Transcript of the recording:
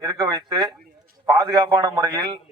இருக்க வைத்து பாதுகாப்பான முறையில்.